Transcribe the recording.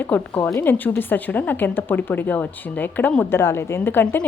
కొట్టుకోవాలి. నేను చూపిస్తా చూడండి నాకు ఎంత పొడి పొడిగా వచ్చిందో, ఎక్కడ ముద్ద రాలేదు. ఎందుకంటే.